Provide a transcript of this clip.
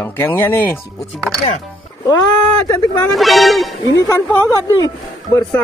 Keongnya nih, siput-siputnya. Wah, cantik banget ikan ini. Ini ikan pogot nih.